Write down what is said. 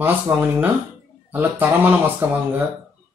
Mask வாங்குனீங்கன்னா நல்ல தரமான மாஸ்க்கை வாங்குங்க.